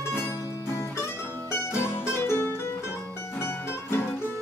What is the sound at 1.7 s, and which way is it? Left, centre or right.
Music, left.